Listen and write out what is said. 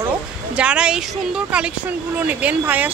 যারা এই সুন্দর কালেকশনগুলো নেবেন ভাইয়া।